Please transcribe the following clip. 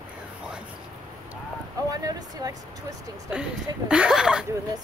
Oh, I noticed he likes twisting stuff. He was taking his water and doing this.